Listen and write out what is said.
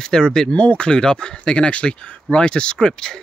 If they're a bit more clued up, they can actually write a script.